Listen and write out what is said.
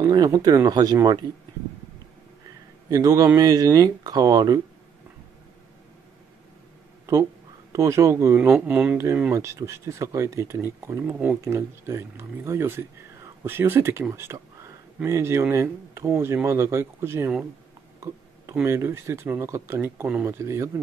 金谷ホテルの始まり。江戸が明治に変わると、東照宮の門前町として栄えていた日光にも大きな時代の波が押し寄せてきました。明治4年、当時まだ外国人を泊める施設のなかった日光の町で宿に。